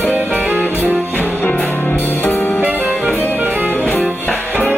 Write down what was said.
(no speech)